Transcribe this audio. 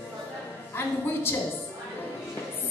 And witches.